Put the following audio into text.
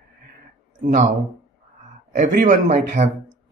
Now, everyone might have